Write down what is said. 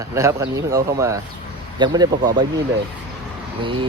นะครับคันนี้เพิ่งเอาเข้ามา ยังไม่ได้ประกอบใบมีดเลย นี่